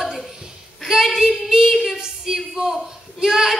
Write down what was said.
Ради мира всего, ни.